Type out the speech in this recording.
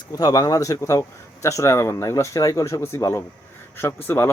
কোথাও বাংলাদেশের কোথাও 400 টাকা পাবেন না। এগুলো সেলাই করলে সব কিছু ভালো হবে, সব কিছু ভালো।